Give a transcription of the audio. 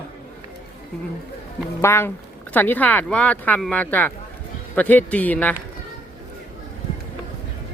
บางสันนิษฐานว่าทำมาจาก ประเทศจีนนะ